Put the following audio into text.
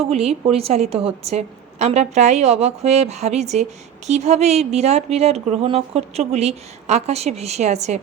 গুলি পরিচালিত হচ্ছে। আমরা প্রায়ই অবাক হয়ে ভাবি যে কীভাবে এই বিরাট বিরাট গ্রহ নক্ষত্রগুলি আকাশে ভেসে আছে।